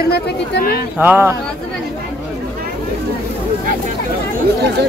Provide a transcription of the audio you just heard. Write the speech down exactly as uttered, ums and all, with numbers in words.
Ketaman. Ha.